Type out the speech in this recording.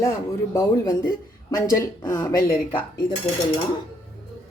ஒரு பவுல் வந்து மஞ்சள் வெள்ளரிக்காய் இதை போட்டுடலாம்.